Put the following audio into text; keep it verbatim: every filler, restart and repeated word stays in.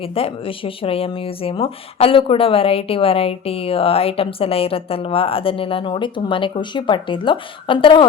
ವಿಶ್ವೇಶ್ವರಯ್ಯ ಮ್ಯೂಸಿಯಮು. ಅಲ್ಲೂ ಕೂಡ variety variety items ಎಲ್ಲ ಇರುತ್ತಲ್ವ, ಅದನ್ನೆಲ್ಲ ನೋಡಿ ತುಂಬಾ ಖುಷಿ ಪಟ್ಟಿದ್ಲು ಒಂಥರ.